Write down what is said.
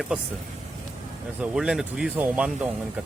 버스. 그래서 원래는 둘이서 5만 동, 그러니까.